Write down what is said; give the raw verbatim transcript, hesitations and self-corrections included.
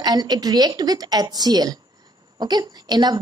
And it react with H C L. Okay, in a